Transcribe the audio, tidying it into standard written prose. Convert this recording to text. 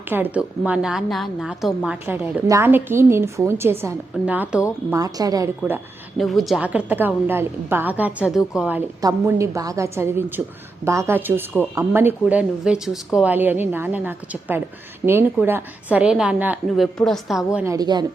మాట్లాడుతూ మా నాన్న నాతో మాట్లాడాడు. నాన్నకి నేను ఫోన్ చేశాను, నాతో మాట్లాడాడు కూడా. నువ్వు జాగ్రత్తగా ఉండాలి, బాగా చదువుకోవాలి, తమ్ముణ్ణి బాగా చదివించు, బాగా చూసుకో, అమ్మని కూడా నువ్వే చూసుకోవాలి అని నాన్న నాకు చెప్పాడు. నేను కూడా సరే నాన్న, నువ్వెప్పుడు వస్తావు అని అడిగాను.